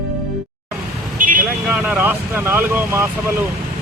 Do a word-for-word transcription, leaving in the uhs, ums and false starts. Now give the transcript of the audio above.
తెలంగాణ రాష్ట్ర నాలుగవ మహాసభలు.